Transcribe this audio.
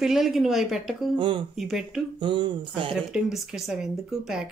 పిల్లలకి నువ్వు అవి పెట్టకు, ఈ పెట్టు. ఆ త్రెప్టింగ్ బిస్కెట్స్ అవి ఎందుకు? ప్యాకెట్.